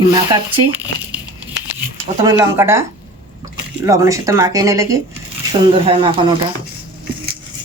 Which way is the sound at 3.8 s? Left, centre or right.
Centre.